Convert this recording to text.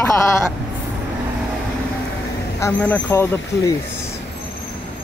I'm gonna call the police.